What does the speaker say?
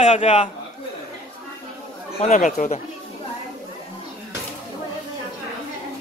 小志，往那边走的。